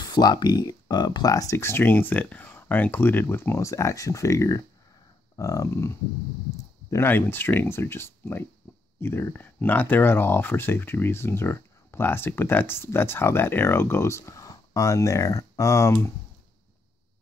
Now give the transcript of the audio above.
Floppy plastic strings that are included with most action figure. They're not even strings, they're just like either not there at all for safety reasons or plastic, but that's how that arrow goes on there.